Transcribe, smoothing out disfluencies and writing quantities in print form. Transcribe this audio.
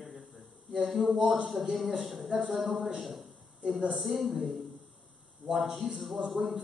Yeah, you watched the game yesterday. That's why no pressure. In the same way, what Jesus was going through.